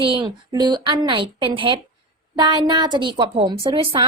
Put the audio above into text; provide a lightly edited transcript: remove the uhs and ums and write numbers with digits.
ริง หรืออันไหนเป็นเท็จ ได้น่าจะดีกว่าผมซะด้วยซ้ำ